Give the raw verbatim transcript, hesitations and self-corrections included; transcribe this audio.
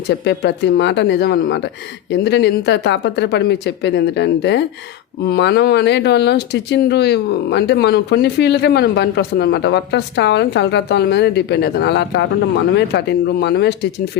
చెప్పే ప్రతి మాట నిజం అనమాట. ఎందుకంటే ఇంత తాపత్రయపడి మీకు చెప్పేది ఎందుకంటే, మనం అనేటోళ్ళం స్టిచ్చింగ్ అంటే మనం కొన్ని ఫీల్డ్కే మనం పనికి వస్తుంది అనమాట. వర్కర్స్ కావాలని తలరత్నాల మీదనే డిపెండ్ అవుతాం. అలా కాకుండా మనమే కటింగ్, మనమే స్టిచ్చింగ్.